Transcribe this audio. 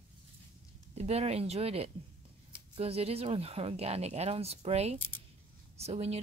They better enjoy it because it is organic. I don't spray. So when you